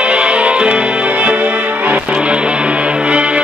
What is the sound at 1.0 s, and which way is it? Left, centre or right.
Music, right.